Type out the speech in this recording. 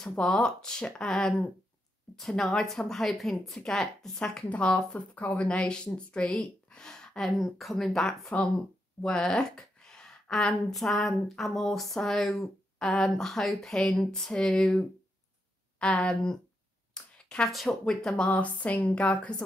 To watch tonight. I'm hoping to get the second half of Coronation Street coming back from work, and I'm also hoping to catch up with the Masked Singer, because